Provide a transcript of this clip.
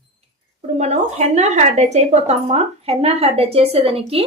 ఇప్పుడు మనం henna hair dye చేయబోతామ్మా. Henna hair dye చేసేదానికి.